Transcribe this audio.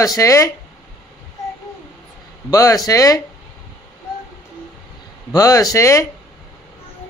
से, ब से, भ से।